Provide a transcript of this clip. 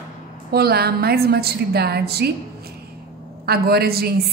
Olá, mais uma atividade, agora de